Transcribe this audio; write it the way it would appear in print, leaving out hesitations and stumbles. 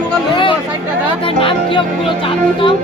নাম কি?